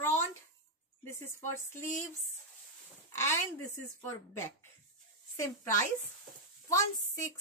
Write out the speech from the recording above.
Front, this is for sleeves and this is for back. Same price, 16.